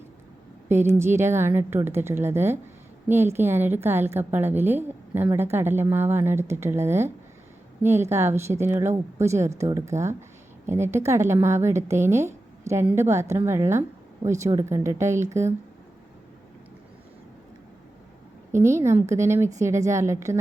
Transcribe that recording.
പെരുംജീരകമാണ് ഇട്ട് കൊടുത്തിട്ടുള്ളത്. ഇനി അതിലേക്ക് ഞാനൊരു 1/4 കപ്പ് അളവിൽ നമ്മുടെ കടലമാവാണ് എടുത്തിട്ടുള്ളത്. ഇനി അതിലേക്ക് ആവശ്യത്തിനുള്ള ഉപ്പ് ചേർത്ത് കൊടുക്കുക. എന്നിട്ട് കടലമാവ് എടുത്തതിന് 2 പാത്രം വെള്ളം ഒഴിച്ചു കൊടുക്കുന്നുണ്ട് കേട്ടോ അതിലേക്ക്. ഇനി നമുക്കിതിനെ മിക്സിയുടെ ജാറിലിട്ട്.